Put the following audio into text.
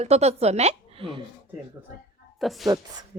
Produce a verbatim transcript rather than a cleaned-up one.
तो तसं नाही. हम्म, सेम तसं. तसंच.